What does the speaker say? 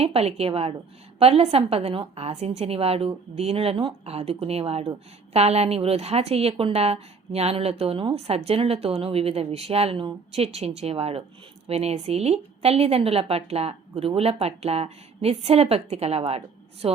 పలికేవాడు. పరుల సంపదను ఆశించనివాడు, దీనులను ఆదుకునేవాడు. కాలాన్ని వృధా చెయ్యకుండా జ్ఞానులతోనూ సజ్జనులతోనూ వివిధ విషయాలను చర్చించేవాడు. వినయశీలి, తల్లిదండ్రుల పట్ల, గురువుల పట్ల నిశ్చల భక్తి కలవాడు.